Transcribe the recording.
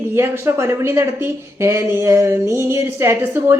ദിയാകൃഷ്ണ കൊലവിളി നടത്തി, നീ ഇനി ഒരു സ്റ്റാറ്റസ് പോലും